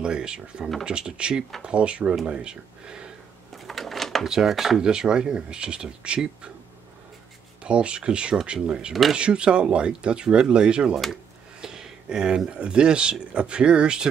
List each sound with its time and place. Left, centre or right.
0.0 s speech: centre
3.5 s speech: centre
7.6 s speech: centre